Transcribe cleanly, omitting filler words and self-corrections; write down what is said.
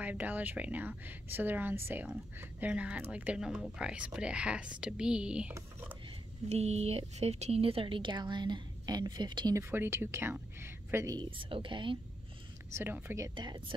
$5 right now, so they're on sale. They're not like their normal price, but it has to be the 15 to 30 gallon and 15 to 42 count for these, okay? So don't forget that. So.